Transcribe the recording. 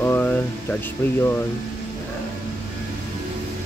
Charge free yun.